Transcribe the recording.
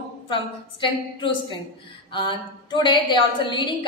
From strength to strength. Today they are also leading.